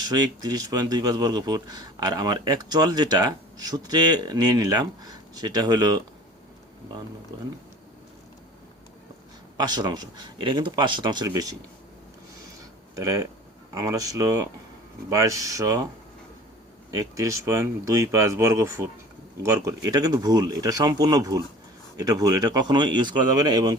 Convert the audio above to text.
31.25 বর্গফুট। আর আমার অ্যাকচুয়াল যেটা সূত্রে নিয়ে নিলাম সেটা হলো 52.5 শতাংশ। এটা কিন্তু 5 শতাংশের বেশি। তাহলে আমার আসলো 2231.25 বর্গফুট গড় করে। এটা কিন্তু ভুল, এটা সম্পূর্ণ ভুল, এটা ভুল, এটা কখনোই ইউজ করা যাবে না। এবং